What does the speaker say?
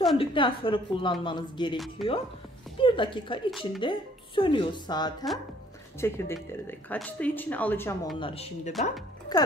Söndükten sonra kullanmanız gerekiyor. Bir dakika içinde sönüyor zaten. Çekirdekleri de kaçtığı için alacağım onları şimdi ben.